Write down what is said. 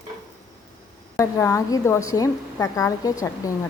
റാഗി ദോശയും തക്കാളിക്ക ചട്നിയും.